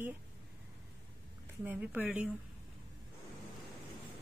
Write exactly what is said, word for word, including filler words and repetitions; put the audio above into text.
मैं भी पढ़ रही हूँ।